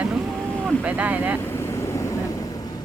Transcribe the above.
นู่นไปได้แล้ว นั่น